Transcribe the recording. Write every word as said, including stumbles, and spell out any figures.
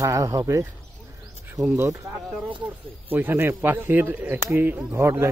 হবে সুন্দর। ওইখানে পাখির একটি ঘর।